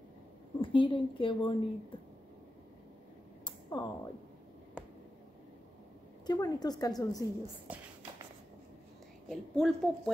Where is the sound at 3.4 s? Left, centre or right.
Centre.